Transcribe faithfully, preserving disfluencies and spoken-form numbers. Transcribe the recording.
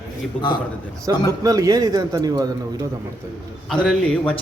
ಈ ಬುಕ್ ಬರೆದಿದ್ದೇನೆ. ಸರ್, ಬುಕ್ನಲ್ಲಿ ಏನಿದೆ ಅಂತ ನೀವು ಅದನ್ನು ವಿರೋಧ ಮಾಡ್ತಾ ಇದ್ದೀರಿ? ಅದರಲ್ಲಿ ವಚನ.